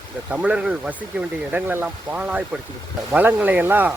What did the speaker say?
இந்த தமிழர்கள் வசிக்க வேண்டிய இடங்களெல்லாம் பாழாய்ப்படுத்தி வளங்களை எல்லாம்.